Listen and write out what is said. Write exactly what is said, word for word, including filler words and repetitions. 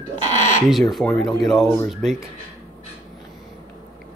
Easier for him, he don't get all over his beak.